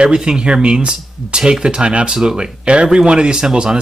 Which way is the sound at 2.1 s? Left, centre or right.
Centre.